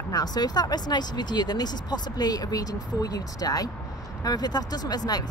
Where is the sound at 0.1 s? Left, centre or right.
Left.